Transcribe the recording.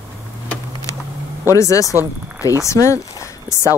What is this? Little basement? Cellar.